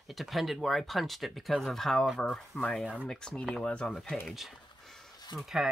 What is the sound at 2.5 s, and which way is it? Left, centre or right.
Speech, left.